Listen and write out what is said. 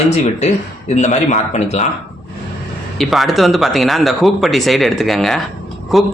Inch விட்டு இந்த மாதிரி மார்க் பண்ணிக்கலாம். இப்போ அடுத்து வந்து பார்த்தீங்கன்னா இந்த ஹூக் பட்டி சைடு எடுத்துக்கோங்க. ஹூக்.